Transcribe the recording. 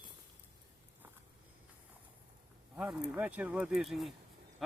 Гарний вечір в Ладижині.